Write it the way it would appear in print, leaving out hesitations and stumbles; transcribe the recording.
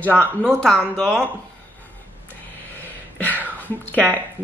Già notando che